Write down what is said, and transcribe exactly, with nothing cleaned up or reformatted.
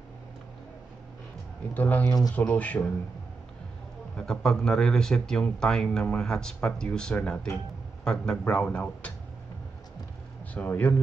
Ito lang yung solution na kapag nare-reset yung time ng mga hotspot user natin pag nag-brown out. So, yun.